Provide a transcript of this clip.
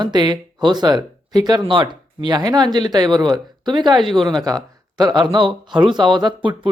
म्हणते, हो सर, फिकर नॉट, मी आहे ना अंजलीताईबरोबर, तुम्ही काळजी करू नका. तर अर्णव हळूच आवाजात पुटपुट.